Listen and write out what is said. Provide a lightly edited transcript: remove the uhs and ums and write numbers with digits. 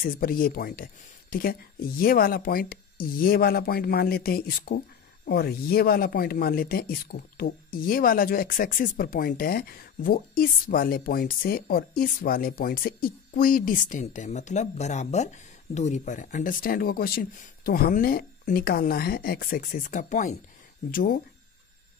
पर ये पॉइंट है, ठीक है। ये वाला पॉइंट मान लेते हैं इसको, और ये वाला पॉइंट मान लेते हैं इसको। तो ये वाला जो एक्स एक्सिस पर पॉइंट है वो इस वाले पॉइंट से और इस वाले पॉइंट से इक्विडिस्टेंट है, मतलब बराबर दूरी पर है। अंडरस्टैंड हुआ क्वेश्चन? तो हमने निकालना है एक्स एक्सिस का पॉइंट जो।